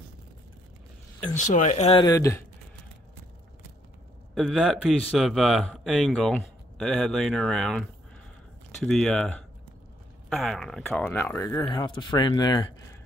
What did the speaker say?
And so I added that piece of angle that I had laying around to the, I don't know, call it an outrigger off the frame there.